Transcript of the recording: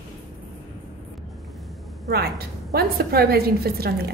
Right, once the probe has been fitted on the